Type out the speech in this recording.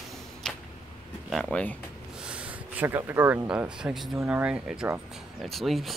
That way. Check out the garden. The fig's doing alright. It dropped its leaves.